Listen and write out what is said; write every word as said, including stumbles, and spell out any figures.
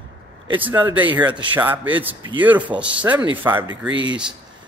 It's another day here at the shop. It's beautiful, seventy-five degrees.